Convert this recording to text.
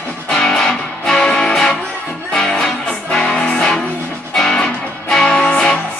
(no speech)